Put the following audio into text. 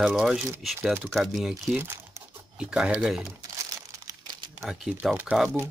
Relógio, espeta o cabinho aqui e carrega ele. Aqui tá o cabo.